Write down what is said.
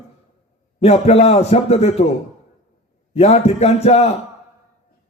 मी आपल्याला शब्द देतो, या ठिकाणच्या.